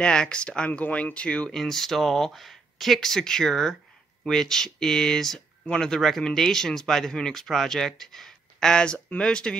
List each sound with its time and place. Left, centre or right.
0.0 s speech: centre
1.5 s speech: centre